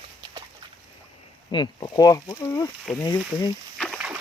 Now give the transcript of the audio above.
ปลาคอตัวนี้อยู่ตัวนี้